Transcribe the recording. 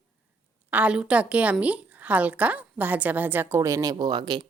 আলুটাকে আমি হালকা ভাজা ভাজা করে নেব আগে।